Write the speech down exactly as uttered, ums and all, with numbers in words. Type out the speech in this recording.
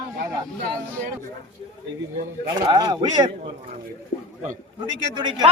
உயிர் துடிக்க துடிக்க.